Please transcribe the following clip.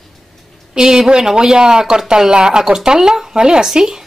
Y bueno, voy a cortarla, ¿vale? Así.